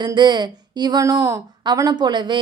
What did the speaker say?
இருந்து இவனும் அவனை போலவே.